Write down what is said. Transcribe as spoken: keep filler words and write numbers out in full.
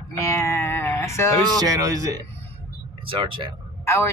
Yeah. So Whose channel is it? It's our channel. Our.